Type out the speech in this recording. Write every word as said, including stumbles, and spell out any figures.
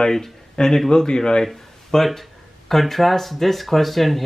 Right, and it will be right. But contrast this question.